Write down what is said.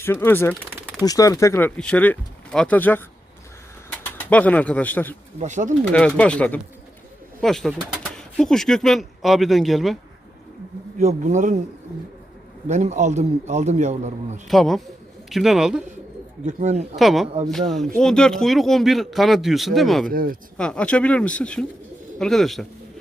İçin özel kuşları tekrar içeri atacak. Bakın arkadaşlar. Başladın mı? Evet, başladım. Başladım. Bu kuş Gökmen abiden gelme. Yok, bunların benim aldığım yavrular bunlar. Tamam. Kimden aldı? Gökmen Tamam. abiden almıştım. 14 kuyruk 11 kanat diyorsun değil mi abi? Evet. Ha, açabilir misin şunu? Arkadaşlar.